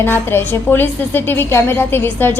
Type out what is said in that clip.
તૈનાત રહે છે. પોલીસ સીસીટીવી કેમેરાથી વિસર્જન.